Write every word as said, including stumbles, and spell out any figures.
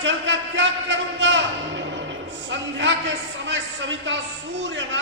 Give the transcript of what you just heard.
जल का त्याग करूंगा। संध्या के समय सविता सूर्य।